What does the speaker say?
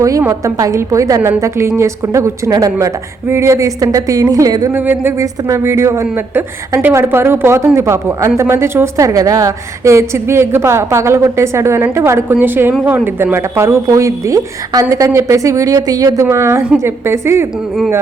మొత్తం పగిలిపోయి దాన్ని అంతా క్లీన్ చేసుకుంటూ కూర్చున్నాడు అనమాట. వీడియో తీస్తుంటే తీయలేదు, నువ్వెందుకు తీస్తున్నావు వీడియో అన్నట్టు. అంటే వాడు పరువు పోతుంది పాపం, అంతమంది చూస్తారు కదా, ఏ చిద్వి ఎగ్ పగల కొట్టేశాడు అని అంటే వాడు కొంచెం షేమ్గా ఉండిద్ది అనమాట, పరువు పోయిద్ది. అందుకని చెప్పేసి వీడియో తీయొద్దుమా అని చెప్పేసి ఇంకా.